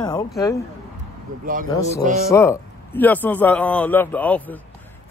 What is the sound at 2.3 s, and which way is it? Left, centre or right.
Speech, centre.